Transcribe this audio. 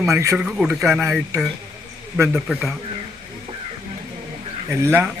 മനുഷ്യർക്ക് കൊടുക്കാനായിട്ട് ബന്ധപ്പെട്ട എല്ലാ.